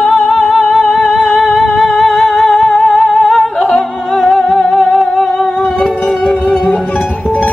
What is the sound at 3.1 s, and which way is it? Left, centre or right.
Humming, centre.